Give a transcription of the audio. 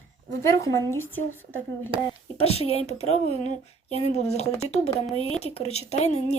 Во-первых, у мене new стилус, так він виглядає. І перше я їм попробую, ну, я не буду заходити в YouTube, бо там мої які, короче, тайни. Ні.